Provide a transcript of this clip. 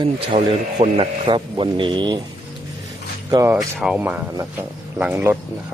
ชาวเรือทุกคนนะครับ วันนี้ ก็เช้ามานะครับหลังรถนะครับ